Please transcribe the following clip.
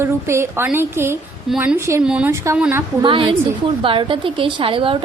রূপে অনেকে মানুষের মনস্কামনা পূরণ হয়েছে। দুপুর 12টা থেকে 12:30।